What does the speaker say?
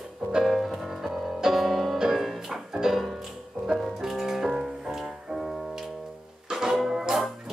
(no speech)